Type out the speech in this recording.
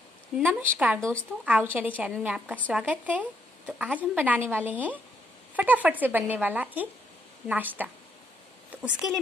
नमस्कार दोस्तों, आओ चले चैनल में आपका स्वागत है। तो आज हम बनाने वाले हैं फटाफट से बनने वाला एक नाश्ता। तो उसके लिए